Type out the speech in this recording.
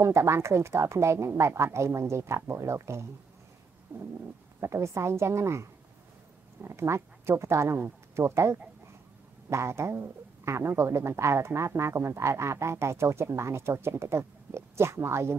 ុំតែបានឃើញផ្ទាល់ភ្នែកហ្នឹង បែបអត់អីមកនិយាយប្រាប់ពួកលោកទេ គាត់ទៅវិស័យអញ្ចឹងណា។ អាត្មាជួបផ្ទាល់ហ្នឹង ជួបទៅដើរទៅ អាបហ្នឹងក៏ដូចមិនផ្អើលអាត្មា អាត្មាក៏មិនផ្អើលអាបដែរ តែចូលចិត្តមិនបានទេ ចូលចិត្តបន្តិចទៅជះមកឲ្យយើង។